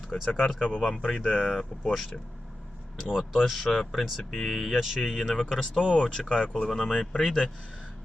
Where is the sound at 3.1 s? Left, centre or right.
Centre.